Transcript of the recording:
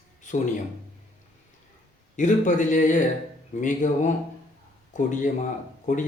சூனியம் இருப்பதிலேயே மிகவும் கொடிய.